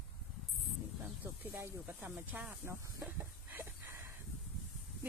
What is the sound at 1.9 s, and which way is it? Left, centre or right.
Speech, right.